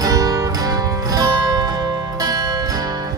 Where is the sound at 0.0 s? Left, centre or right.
Centre.